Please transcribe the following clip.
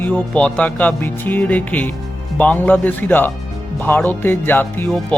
পতাকা বিছিয়ে রেখে বাংলাদেশিরা ভারতের জাতীয়।